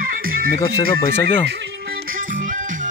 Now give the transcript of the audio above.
Makeup सेकअप भइसक्यो।